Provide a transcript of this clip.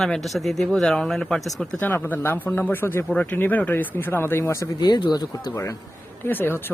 আমি অ্যাড্রেসটা দিয়ে দেবো। যারা অনলাইনে পারচেস করতে চান, আপনাদের নাম, ফোন নাম্বার সহ যে প্রোডাক্টটি নেবেন ওটার স্ক্রিনশট আমাদের এই হোয়াটসঅ্যাপে দিয়ে যোগাযোগ করতে পারেন। ঠিক আছে, এই হচ্ছে।